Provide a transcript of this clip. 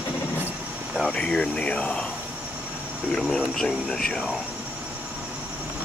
Out here in the, let me unzoom this, y'all.